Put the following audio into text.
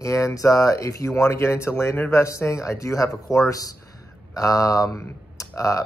And if you want to get into land investing, I do have a course.